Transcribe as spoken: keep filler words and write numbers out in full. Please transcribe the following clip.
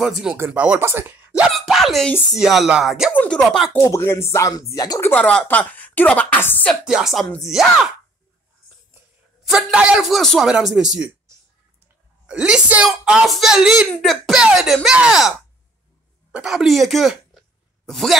Di nou grenn parole parce que là me parler ici à là, gen moun qui doit pas comprendre samedi, gen moun qui doit pas qui doit pas accepter à samedi. Ah! Fednaelle François, mesdames et messieurs. Li c'est une orpheline de père et de mère. Mais pas oublier que vrai.